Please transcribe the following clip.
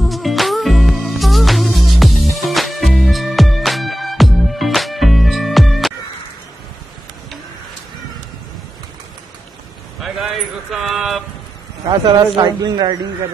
Hi guys, what's up? काय sir, आज cycling riding कर.